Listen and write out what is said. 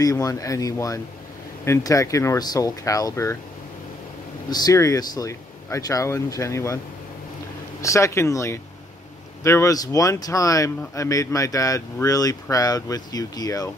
1v1 anyone in Tekken or Soulcalibur. Seriously, I challenge anyone. Secondly, there was one time I made my dad really proud with Yu-Gi-Oh!